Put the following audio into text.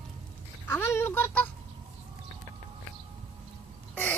Aman lugar ta.